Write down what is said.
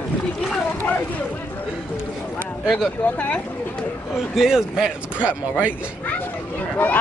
Erica, You okay? This mad as crap, am I right? Bro,